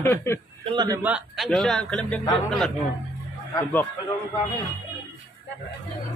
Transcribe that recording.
Kyllon ba tang sha khlem deng kyllon. Bok.